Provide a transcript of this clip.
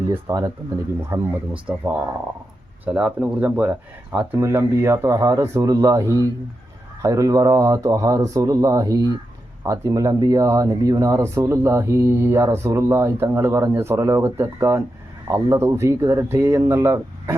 വലിയ സ്ഥാനത്തെന്ന നബി മുഹമ്മദ് മുസ്തഫ. സലാത്തിന് ഊർജം പോരാ. ആത്തിമുൽ അംബിയാ ത്വഹ റസൂലുള്ളാഹി ഖൈറുൽ വറാ ത്വഹ റസൂലുള്ളാഹി ആത്തിമുൽ അംബിയാ നബിയുനാ റസൂലുള്ളാഹി. യാ റസൂലുള്ളാഹി തങ്ങൾ പറഞ്ഞ സ്വർലോകത്തെത്താൻ അല്ല തൗഫീക്ക് തരട്ടെ എന്നുള്ള